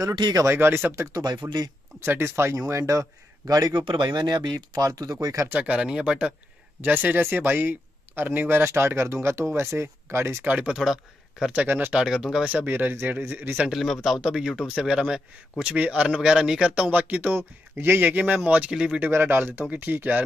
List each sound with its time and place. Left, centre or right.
0.1 s speech: right
0.4 s speech: right
1.1 s speech: right
2.0 s speech: right
3.8 s speech: right
4.8 s speech: right
5.5 s speech: centre
6.8 s speech: right
10.5 s speech: centre
11.5 s speech: right
11.9 s speech: centre
12.5 s speech: right
13.6 s a man's voice: centre
19.0 s speech: right